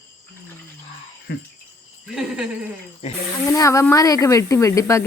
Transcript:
അങ്ങനെ അവന്മാരെയൊക്കെ വെട്ടി വെട്ടിപ്പാക്കി.